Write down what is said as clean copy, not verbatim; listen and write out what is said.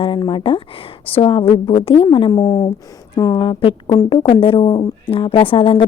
అనమాట. సో ఆ విభూతి మనము పెట్టుకుంటూ కొందరు ప్రసాదంగా.